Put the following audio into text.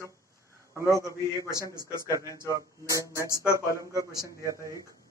हम लोग अभी ये क्वेश्चन डिस्कस कर रहे हैं जो आपने match the column का क्वेश्चन दिया था एक।